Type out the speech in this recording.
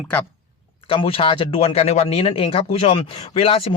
กับ กัมพูชาจะดวลกันในวันนี้นั่นเองครับคุณผู้ชมเวลา